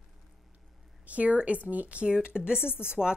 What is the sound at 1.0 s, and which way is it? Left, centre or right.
A woman's voice, right.